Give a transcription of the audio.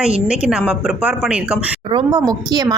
இன்றைக்கி நம்ம ப்ரிப்பேர் பண்ணியிருக்கோம். ரொம்ப முக்கியமாக.